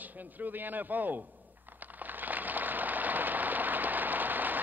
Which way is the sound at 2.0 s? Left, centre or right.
Right.